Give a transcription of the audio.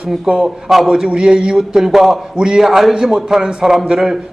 품고 아버지 우리의 이웃들과 우리의 알지 못하는 사람들을